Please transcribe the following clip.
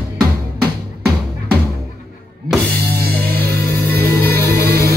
(no speech)